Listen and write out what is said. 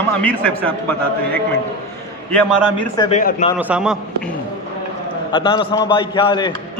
हम अमीर साहब से आपको बताते हैं, एक मिनट। ये हमारा अमीर साहब है अदनान ओसामा। अदनान ओसामा भाई क्या हाल है?